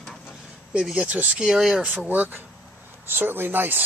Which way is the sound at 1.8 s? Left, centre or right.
Centre.